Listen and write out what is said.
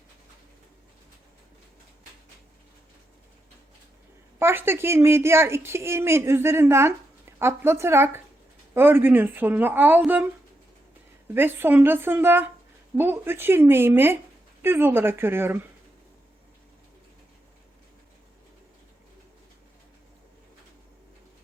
Baştaki ilmeği diğer iki ilmeğin üzerinden atlatarak örgünün sonunu aldım ve sonrasında bu 3 ilmeğimi düz olarak örüyorum.